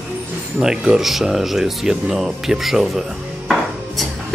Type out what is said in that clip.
Najgorsze, że jest jedno pieprzowe.